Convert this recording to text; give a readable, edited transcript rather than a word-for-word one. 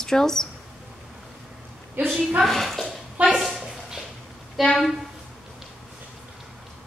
Drills. Yoshi, come. Place. Down.